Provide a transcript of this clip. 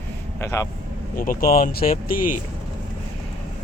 นะครับ อุปกรณ์ safety.